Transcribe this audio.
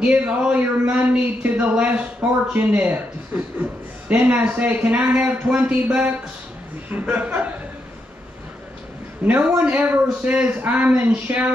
Give all your money to the less fortunate. Then I say, can I have 20 bucks? No one ever says I'm in